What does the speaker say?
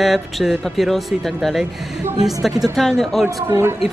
Czy papierosy i tak dalej. I jest to taki totalny old school i